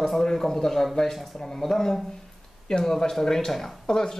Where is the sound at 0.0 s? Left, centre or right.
Centre.